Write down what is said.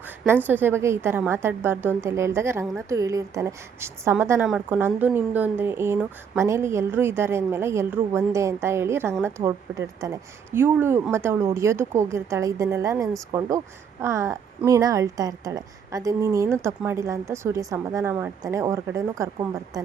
ನನ್ನ ಸೊಸೆ ಬಗ್ಗೆ ಈ ಥರ ಮಾತಾಡಬಾರ್ದು ಅಂತೆಲ್ಲ ಹೇಳಿದಾಗ ರಂಗನಾಥು ಹೇಳಿರ್ತಾನೆ, ಸಮಾಧಾನ ಮಾಡ್ಕೊ, ನಂದು ನಿಮ್ಮದು ಅಂದರೆ ಏನು, ಮನೇಲಿ ಎಲ್ಲರೂ ಇದ್ದಾರೆ ಅಂದಮೇಲೆ ಎಲ್ಲರೂ ಒಂದೇ ಅಂತ ಹೇಳಿ ರಂಗನಾಥ್ ಹೊರಟ್ಬಿಟ್ಟಿರ್ತಾನೆ. ಇವಳು ಮತ್ತು ಅವಳು ಹೊಡೆಯೋದಕ್ಕೆ ಹೋಗಿರ್ತಾಳೆ. ಇದನ್ನೆಲ್ಲ ನೆನೆಸ್ಕೊಂಡು ಮೀನಾ ಅಳ್ತಾ ಇರ್ತಾಳೆ. ಅದೇ ನೀನೇನು ತಪ್ಪು ಮಾಡಿಲ್ಲ ಅಂತ ಸೂರ್ಯ ಸಮಾಧಾನ ಮಾಡ್ತಾನೆ, ಹೊರ್ಗಡೆನೂ ಕರ್ಕೊಂಬರ್ತಾನೆ.